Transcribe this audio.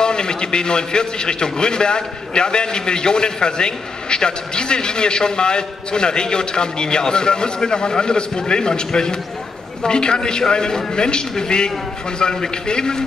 Nämlich die B49 Richtung Grünberg. Da werden die Millionen versenkt, statt diese Linie schon mal zu einer Regiotram-Linie auszubauen. Da müssen wir noch ein anderes Problem ansprechen. Wie kann ich einen Menschen bewegen, von seinem bequemen